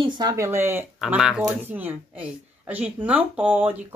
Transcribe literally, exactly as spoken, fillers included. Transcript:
Sabe, ela é amarga, amargozinha. É. A gente não pode.